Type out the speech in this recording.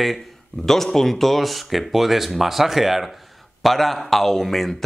Dos puntos que puedes masajear para aumentar.